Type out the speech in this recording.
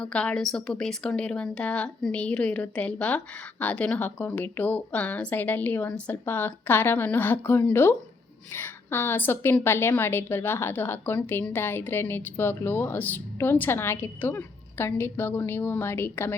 ಕಾಳು ಸೊಪ್ಪು ಬೇಯಿಸ್ಕೊಂಡಿರುವಂಥ ನೀರು ಇರುತ್ತೆ ಅಲ್ವಾ, ಅದನ್ನು ಹಾಕ್ಕೊಂಡ್ಬಿಟ್ಟು ಸೈಡಲ್ಲಿ ಒಂದು ಸ್ವಲ್ಪ ಖಾರವನ್ನು ಹಾಕ್ಕೊಂಡು ಸೊಪ್ಪಿನ ಪಲ್ಯ ಮಾಡಿದ್ವಲ್ವ, ಅದು ಹಾಕ್ಕೊಂಡು ತಿಂತಾಯಿದ್ರೆ ನಿಜವಾಗ್ಲೂ ಅಷ್ಟೊಂದು ಚೆನ್ನಾಗಿತ್ತು. ಖಂಡಿತವಾಗೂ ನೀವು ಮಾಡಿ ಕಮೆಂಟ್.